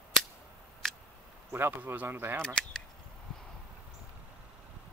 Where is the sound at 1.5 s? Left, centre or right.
Right.